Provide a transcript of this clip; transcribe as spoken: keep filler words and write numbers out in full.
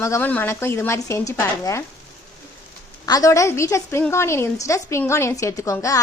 கமகமன் மணக்கும். இது மாதிரி செஞ்சு பாருங்கள். அதோட வீட்டில் ஸ்ப்ரிங் ஆனியன் இருந்துச்சுன்னா ஸ்ப்ரிங் ஆனியன் சேர்த்துக்கோங்க.